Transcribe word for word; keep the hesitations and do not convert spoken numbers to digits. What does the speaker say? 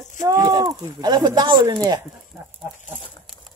No. I left a dollar in there.